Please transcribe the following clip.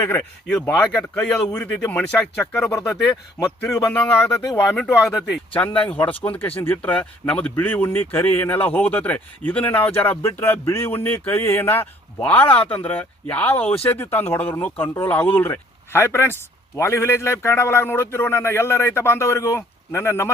ಇದು ಭಾಳ ಕೆಟ್ಟ ಕೈ ಅದು ಉರಿತೈತಿ, ಮನುಷ್ಯಾಗ ಚಕ್ಕರ್ ಬರ್ತೈತಿ, ಮತ್ತು ತಿರುಗಿ ಬಂದಂಗ ಆಗ್ತೈತಿ, ವಾಮಿಟು ಆಗ್ತೈತಿ. ಚಂದಂಗೆ ಹೊಡಸ್ಕೊಂಡ್ ಕೇಸಿಂದ ಇಟ್ರೆ ನಮ್ಮದು ಬಿಳಿ ಉಣ್ಣಿ ಕರಿ ಏನೆಲ್ಲ ಹೋಗ್ತೈತ್ರಿ. ಇದನ್ನ ನಾವು ಜರ ಬಿಟ್ರೆ ಬಿಳಿ ಉಣ್ಣಿ ಕರಿ ಏನ ಭಾಳ ಆತಂದ್ರ ಯಾವ ಔಷಧಿ ತಂದು ಹೊಡೆದ್ರು control ಆಗುದಿಲ್ರಿ. Hi friends, Vali village life Kannada vlog ನೋಡುತ್ತಿರುವ ನನ್ನ ಎಲ್ಲ ರೈತ ಬಾಂಧವರಿಗೂ ನನ್ನ.